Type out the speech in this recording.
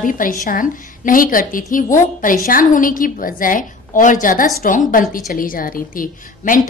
भी परेशान नहीं करती थी। वो परेशान होने की बजाय और ज़्यादा स्ट्रांग बनती चली जा रही थी। मेंटल।